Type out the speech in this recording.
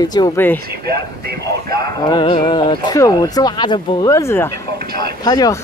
就被特务抓着脖子啊，他就。